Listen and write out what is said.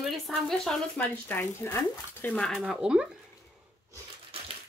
Würde ich sagen, wir schauen uns mal die Steinchen an. Ich drehe mal einmal um.